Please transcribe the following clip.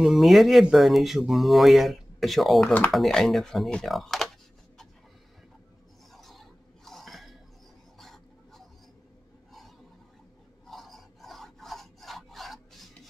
En hoe meer jy burnish, hoe mooier is jou album aan die einde van die dag.